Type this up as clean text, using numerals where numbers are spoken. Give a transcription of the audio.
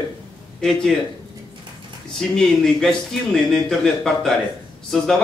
Эти семейные гостиные на интернет-портале создавали.